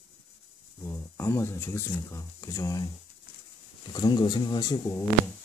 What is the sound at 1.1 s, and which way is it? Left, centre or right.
Speech, centre.